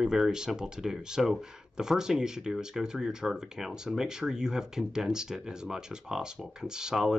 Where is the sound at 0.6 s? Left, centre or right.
Centre.